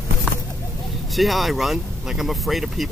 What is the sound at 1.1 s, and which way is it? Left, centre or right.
Speech, centre.